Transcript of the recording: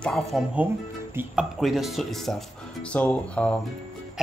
Far From Home, the upgraded suit itself. So.